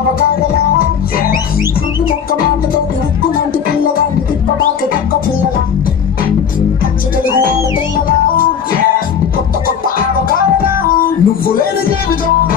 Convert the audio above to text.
నువ్వు లేని జీవితం.